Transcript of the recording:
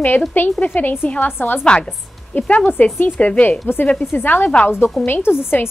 Primeiro tem preferência em relação às vagas. E para você se inscrever, você vai precisar levar os documentos do seu